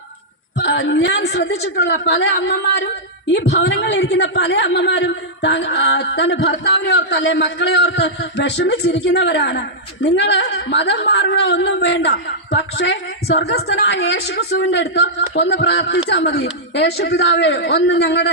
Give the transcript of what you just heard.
ഞാൻ ശ്രദ്ധിച്ചിട്ടുള്ള പല അമ്മമാരും, ഈ ഭവനങ്ങളിൽ ഇരിക്കുന്ന പല അമ്മമാരും തന്റെ ഭർത്താവിനെ ഓർത്ത് അല്ലെ മക്കളെ ഓർത്ത് വിഷമിച്ചിരിക്കുന്നവരാണ്. നിങ്ങൾ മതം മാറുക ഒന്നും വേണ്ട, പക്ഷേ സ്വർഗസ്ഥനായ യേശുക്രിസ്തുവിന്റെ അടുത്ത് ഒന്ന് പ്രാർത്ഥിച്ചാൽ മതി. യേശു പിതാവേ, ഒന്ന് ഞങ്ങളുടെ